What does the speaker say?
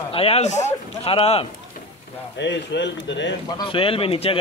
अयाज खा रहा। सुहेल भी किधर है? सुहेल भी नीचे।